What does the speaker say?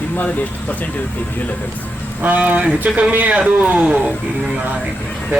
ಸಿನಿಮಾದಲ್ಲಿ ಎಷ್ಟು ಪರ್ಸೆಂಟ್ ಇರುತ್ತೆ ವಿಜುವಲ್ ಎಫೆಕ್ಟ್ಸ್? ಹೆಚ್ಚು ಕಮ್ಮಿ ಅದು.